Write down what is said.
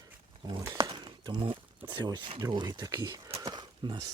Ось. Тому це ось другий такий у нас.